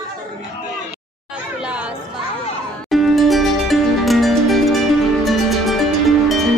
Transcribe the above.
खुला आसमान।